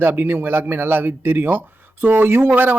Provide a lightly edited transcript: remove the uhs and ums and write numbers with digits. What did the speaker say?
அப்படின்னு உங்க எல்லாருக்குமே நல்லாவே தெரியும். ஸோ இவங்க வேற.